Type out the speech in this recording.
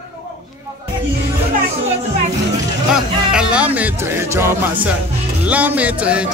Allow me to enjoy myself. Allow me to enjoy.